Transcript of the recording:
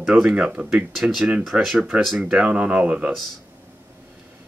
Building up, a big tension and pressure pressing down on all of us.